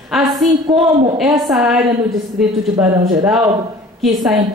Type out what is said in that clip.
Assim como essa área no distrito de Barão Geraldo, que está em